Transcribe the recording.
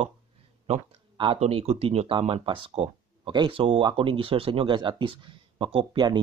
no? Ato ni i-continue taman Pasko. Okay, so ako ning gi-share sa inyo guys, at least makopya.